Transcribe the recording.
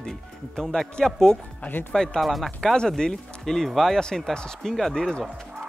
Dele. Então daqui a pouco a gente vai estar lá na casa dele, ele vai assentar essas pingadeiras, ó.